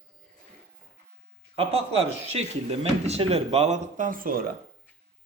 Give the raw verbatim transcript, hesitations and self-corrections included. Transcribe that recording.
Kapakları şu şekilde menteşeleri bağladıktan sonra.